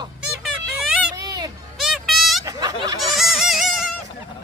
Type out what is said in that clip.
Min.